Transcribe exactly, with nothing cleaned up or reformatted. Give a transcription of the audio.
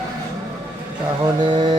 তাহলে।